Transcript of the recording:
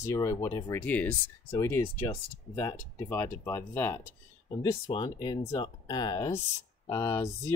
whatever it is. So it is just that divided by that. And this one ends up as